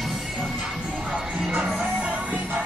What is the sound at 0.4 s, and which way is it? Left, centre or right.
Music, centre.